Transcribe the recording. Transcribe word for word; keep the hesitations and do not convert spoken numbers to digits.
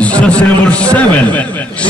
Jersey number seven.